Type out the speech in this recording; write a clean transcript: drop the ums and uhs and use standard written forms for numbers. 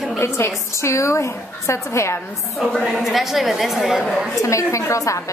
It takes two sets of hands. Especially with this hand. To make pink rolls happen.